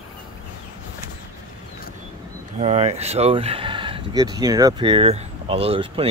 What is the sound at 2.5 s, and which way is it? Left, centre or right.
Speech, right.